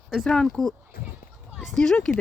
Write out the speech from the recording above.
Зранку сніжок іде.